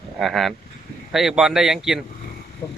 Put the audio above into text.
อาหารพระเอกบอลได้ยังกิน